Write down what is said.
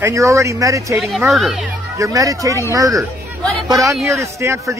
And you're already meditating murder. You're meditating murder. But I'm here to stand for the